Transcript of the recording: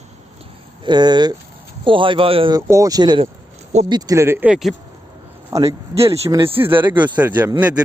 O hayvan, o şeyleri, o bitkileri ekip hani gelişimini sizlere göstereceğim. Nedir?